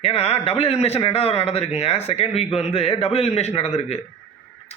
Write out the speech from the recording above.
ஏன்னா double elimination ரெண்டாவது வாரம் நடந்திருக்குங்க. செகண்ட் வீக் வந்து டபுள் எலிமினேஷன் நடந்திருக்கு.